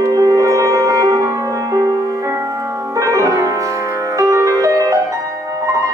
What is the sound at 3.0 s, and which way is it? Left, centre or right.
Music, right.